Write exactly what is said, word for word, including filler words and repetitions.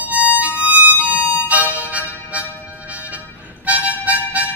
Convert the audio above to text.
(no speech)